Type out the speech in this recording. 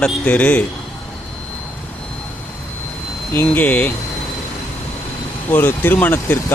தெரு. இங்கே ஒரு திருமணத்திற்காக.